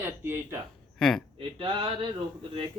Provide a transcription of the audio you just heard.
এইটা। হ্যাঁ। এটারে রেখে।